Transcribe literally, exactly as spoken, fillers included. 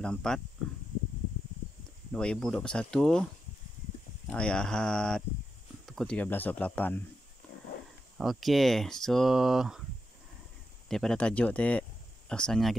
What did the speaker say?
Bulan empat dua ribu dua puluh satu, hari Ahad, pukul tiga belas dua puluh lapan. Okey, so daripada tajuk tu rasanya.